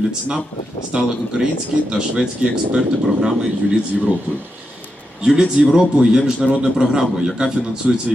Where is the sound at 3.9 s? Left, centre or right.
Centre.